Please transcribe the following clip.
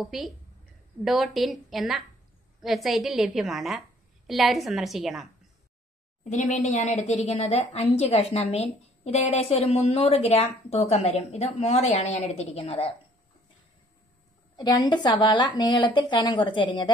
.in എന്ന വെബ്സൈറ്റിൽ ലഭ്യമാണ്. എല്ലാവരും സന്ദർശിക്കണം. ഇതിനു വേണ്ടി ഞാൻ എടുത്തിരിക്കുന്നത് 5 കഷ്ണം മീൻ. ഇത് ഏകദേശം ഒരു 300 ഗ്രാം തൂക്കം വരും. ഇത് മോതയാണ് ഞാൻ എടുത്തിരിക്കുന്നത്. 2 സവാള നീളത്തിൽ കനം കുറച്ചരിഞ്ഞത്.